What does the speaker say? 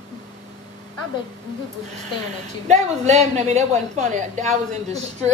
I bet people were just staring at you. They was laughing at me. That wasn't funny. I was in distress.